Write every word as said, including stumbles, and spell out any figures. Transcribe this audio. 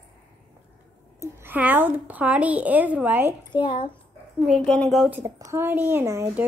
How the party is, right? Yeah. We're gonna go to the party and I do.